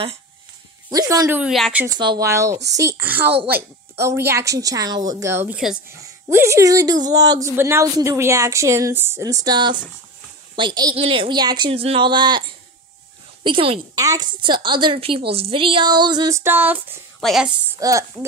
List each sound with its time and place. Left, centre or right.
0.8 s speech: centre
1.4 s speech: centre
4.0 s a woman's voice: centre
17.7 s speech: centre